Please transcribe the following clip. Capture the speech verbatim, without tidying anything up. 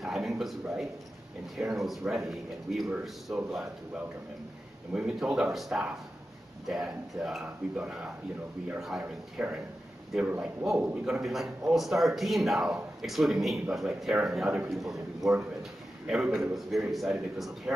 Timing was right, and Taryn was ready, and we were so glad to welcome him. And when we told our staff that uh, we're gonna, you know, we are hiring Taryn, they were like, whoa, we're gonna be like all-star team now, excluding me, but like Taryn and other people that we work with. Everybody was very excited because Taryn